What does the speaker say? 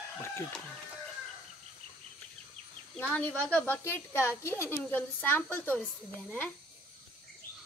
ನಾನಿವಾಗ ಬಕೆಟ್ಗೆ ಹಾಕಿ ನಿಮಗೆ ಒಂದು ಸ್ಯಾಂಪಲ್ ತೋರಿಸ್ತಿದ್ದೇನೆ.